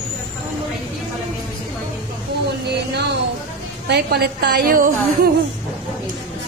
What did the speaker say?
Oh, linaw. Tay, palit tayo.